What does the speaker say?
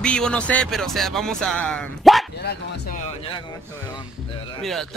Vivo, no sé, pero o sea, vamos a... Yo era como ese huevón, yo era como ese huevón, de verdad. Mira, tú